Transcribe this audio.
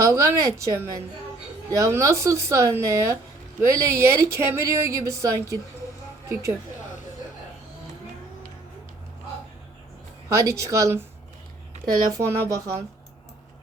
Kavga mı edeceğim ben? Ya nasıl sahne ya? Böyle yeri kemiriyor gibi sanki. Kükü. Hadi çıkalım. Telefona bakalım.